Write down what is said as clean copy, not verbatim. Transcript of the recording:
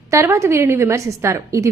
తర్వాత వీరిని విమర్శిస్తారు. ఇది